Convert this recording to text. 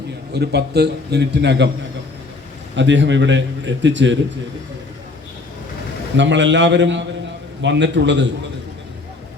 ഒരു 10 മിനിറ്റിനകം അദ്ദേഹം ഇവിടെ എത്തിച്ചേരും. നമ്മളെല്ലാവരും വന്നിട്ടുള്ളത്.